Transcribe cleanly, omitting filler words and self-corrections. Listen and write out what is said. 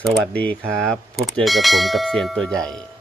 สวัสดีครับ พบเจอกับผมกับเซียนตัวใหญ่